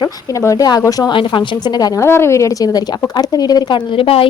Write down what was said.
പിന്നെ ബർത്ത്ഡേ ആഘോഷവും അതിന്റെ ഫംഗ്ഷൻസിന്റെ കാര്യങ്ങൾ വേറെ വീഡിയോ ആയിട്ട് ചെയ്യുന്നതായിരിക്കും. അപ്പോൾ അടുത്ത വീഡിയോ വരെ കാണുന്നവർ ബൈ.